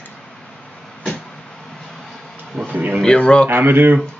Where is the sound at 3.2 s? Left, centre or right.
Centre.